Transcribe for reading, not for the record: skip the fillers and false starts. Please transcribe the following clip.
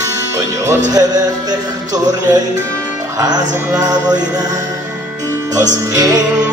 Hogy ott hevertek a tornyai a házak lábainál, az én.